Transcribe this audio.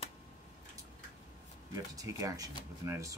You have to take action with the Knight of